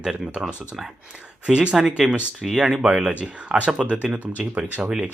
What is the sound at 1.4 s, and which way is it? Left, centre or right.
Speech, right.